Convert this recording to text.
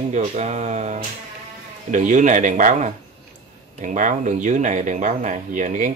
Vô cái đường dưới này đèn báo nè, đèn báo đường dưới này đèn báo này, giờ nó gắn.